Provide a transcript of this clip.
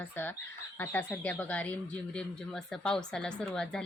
असं आता सध्या बघा रिमझिम रिमझिम असं पावसाला सुरुवात झाली.